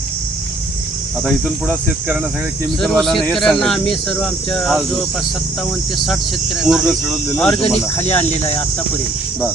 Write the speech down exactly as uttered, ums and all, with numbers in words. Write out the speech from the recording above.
आता इथून पुढे शेतकऱ्यांना सगळे केमिकल सर्व शेतकऱ्यांना आम्ही सर्व आमच्या जवळपास सत्तावन्न ते साठ शेतकऱ्यांना पूर्ण शेड्यूल दिलं तुम्हाला. ऑर्गॅनिक खाली आणलेलं आहे आतापर्यंत. बर.